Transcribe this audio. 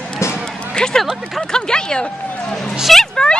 Kristen, look, they're gonna come get you. She's very